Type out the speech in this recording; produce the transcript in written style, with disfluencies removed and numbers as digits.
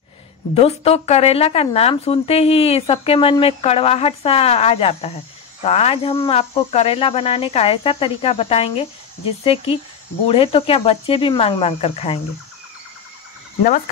दोस्तों, करेला का नाम सुनते ही सबके मन में कड़वाहट सा आ जाता है। तो आज हम आपको करेला बनाने का ऐसा तरीका बताएंगे जिससे कि बूढ़े तो क्या बच्चे भी मांग मांग कर खाएंगे। नमस्कार।